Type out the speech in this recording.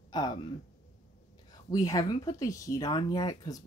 We haven't put the heat on yet because